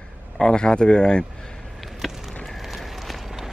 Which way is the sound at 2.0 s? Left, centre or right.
Centre.